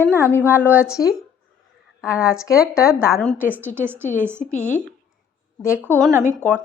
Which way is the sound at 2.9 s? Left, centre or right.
Centre.